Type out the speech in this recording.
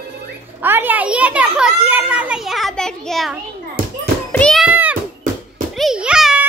और ये देखो चेयर वाला यहाँ बैठ गया। प्रियम, प्रिया।